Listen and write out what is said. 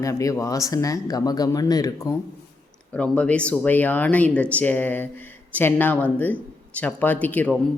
அப்படியே வாசனை கமகமன்னு இருக்கும். ரொம்பவே சுவையான இந்த சென்னா வந்து சப்பாத்திக்கு ரொம்ப.